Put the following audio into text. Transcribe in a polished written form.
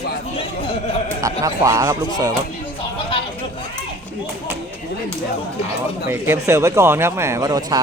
ตัดหน้าขวาครับลูกเสิร์ฟครับ เอาเบรกเกมเสิร์ฟไว้ก่อนครับแหมวโรชา